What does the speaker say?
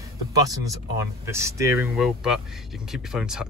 The buttons on the steering wheel, but you can keep your phone tucked.